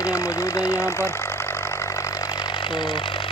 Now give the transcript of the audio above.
मौजूद हैं यहाँ पर। तो।